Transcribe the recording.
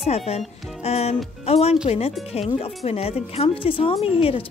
Owain Gwynedd, the king of Gwynedd, encamped his army here at